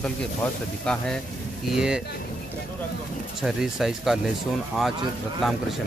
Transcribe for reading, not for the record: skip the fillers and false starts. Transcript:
के भाव से बिका है। ये छर्री साइज का लहसुन आज रतलाम कृषि।